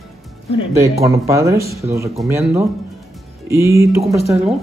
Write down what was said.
De Compadres, se los recomiendo. ¿Y tú compraste algo?